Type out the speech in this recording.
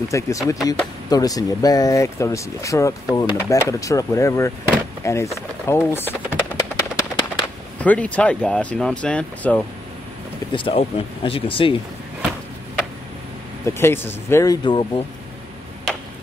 Can take this with you, throw this in your bag, throw this in your truck, throw it in the back of the truck, whatever, and it holds pretty tight, guys, you know what I'm saying? So get this to open. As you can see, the case is very durable.